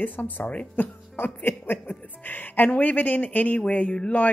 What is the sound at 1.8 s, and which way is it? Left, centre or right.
Speech, left.